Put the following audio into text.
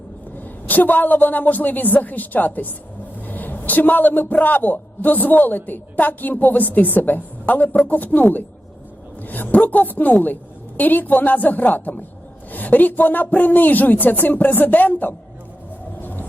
Чи мала вона можливість захищатись? Чи мали ми право дозволити так їм повести себе? Але проковтнули. Проковтнули. І рік вона за ґратами. Рік вона принижується цим президентом.